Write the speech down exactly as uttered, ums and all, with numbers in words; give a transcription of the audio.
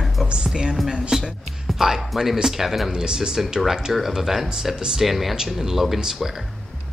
Of Stan Mansion. Hi, my name is Kevin. I'm the Assistant Director of Events at the Stan Mansion in Logan Square.